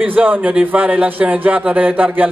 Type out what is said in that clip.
Bisogno di fare la sceneggiata delle targhe al